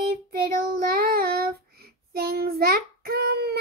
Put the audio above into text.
Fiddle love, things that come.